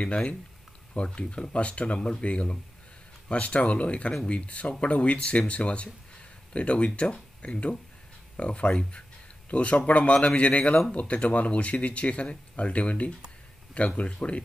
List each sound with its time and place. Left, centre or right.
0.0 s speech: left